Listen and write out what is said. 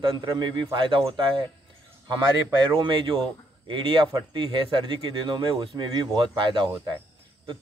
तंत्र में भी फ़ायदा होता है। हमारे पैरों में जो एड़ियाँ फटती है सर्दी के दिनों में, उसमें भी बहुत फ़ायदा होता है। तो।